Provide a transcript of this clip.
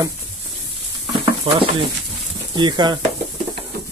Пошли. Тихо.